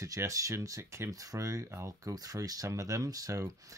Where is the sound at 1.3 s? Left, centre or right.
Right.